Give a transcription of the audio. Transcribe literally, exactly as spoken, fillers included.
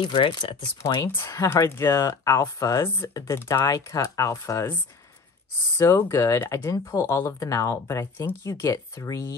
Favorite at this point are the alphas, the die cut alphas. So good. I didn't pull all of them out, but I think you get three.